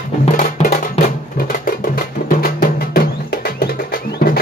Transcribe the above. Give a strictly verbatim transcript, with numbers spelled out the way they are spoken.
(no speech)